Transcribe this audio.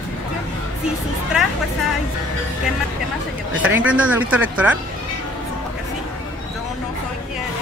Si sustrajo esa, ¿qué más se llevó? ¿Estaría incluyendo en el delito electoral? Supongo que sí. Yo no soy quien.